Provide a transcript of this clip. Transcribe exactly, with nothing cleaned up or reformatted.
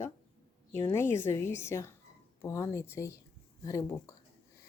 І в неї завівся поганий цей грибок.